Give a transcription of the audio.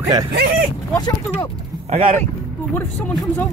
Okay. Hey, watch out the rope. I got it. Wait, but what if someone comes over?